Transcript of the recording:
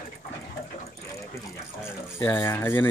Yeah, I think he got tired already. Yeah, ahí viene.